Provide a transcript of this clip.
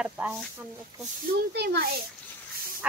Lum te ma e.